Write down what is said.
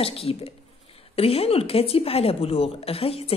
تركيب. رهان الكاتب على بلوغ غايته.